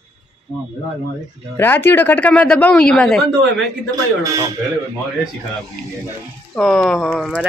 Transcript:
रात ही उड़े खटका में दबाऊं ये माथे। बंद होए, मैं की दबाई होना। हाँ, पहले मारे एसी खराब की है। ओहो, मारा।